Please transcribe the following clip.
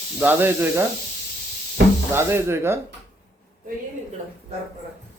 दादा येतोय का? दादा येतोय का? तो येईल इकडं दरपरात.